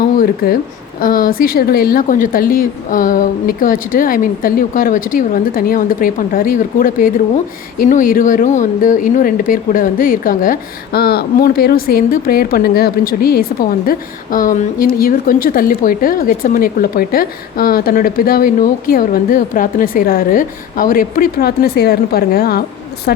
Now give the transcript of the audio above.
இருக்குது. சீஷர்களை எல்லாம் கொஞ்சம் தள்ளி நிற்க வச்சுட்டு, ஐ மீன் தள்ளி உட்கார வச்சுட்டு இவர் வந்து தனியாக வந்து ப்ரே பண்ணுறாரு. இவர் கூட பேதுருவும் இன்னும் இருவரும் வந்து இன்னும் 2 பேர் கூட வந்து இருக்காங்க. 3 பேரும் சேர்ந்து ப்ரேயர் பண்ணுங்க அப்படின்னு சொல்லி ஏசப்பா வந்து இவர் கொஞ்சம் தள்ளி போயிட்டு கெத்செமனேக்குள்ளே போயிட்டு தன்னோட பிதாவை நோக்கி அவர் வந்து பிரார்த்தனை செய்கிறாரு. அவர் எப்படி பிரார்த்தனை செய்கிறாருன்னு பாருங்கள்.